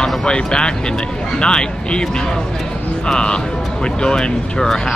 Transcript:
On the way back in the night, evening, we'd go into her house.